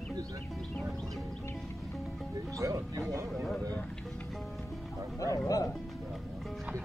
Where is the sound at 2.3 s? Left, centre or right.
Right.